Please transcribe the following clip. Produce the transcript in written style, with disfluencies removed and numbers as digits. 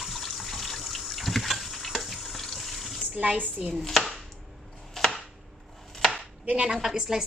Slicing. Ganyan ang pag-slice.